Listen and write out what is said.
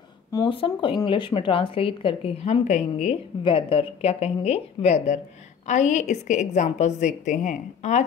मौसम को इंग्लिश में ट्रांसलेट करके हम कहेंगे वेदर। क्या कहेंगे? वेदर। आइए इसके एग्जाम्पल्स देखते हैं। आज।